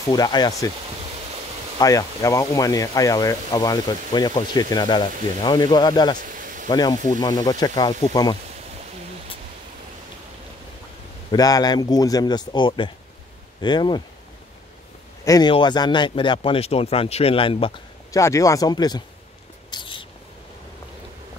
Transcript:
Food at Aya say. Aya, you have a woman here, Aya, where have a little, when you come straight in a dollar. Yeah. Now when you go to Dallas, go near food, man, I go check all pooper, man. With all them goons them just out there. Yeah, man. Any hours a night, me they punish down from train line back. Charge, you want some place?